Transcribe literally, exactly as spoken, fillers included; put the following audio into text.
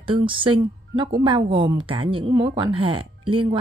Tương sinh nó cũng bao gồm cả những mối quan hệ liên quan.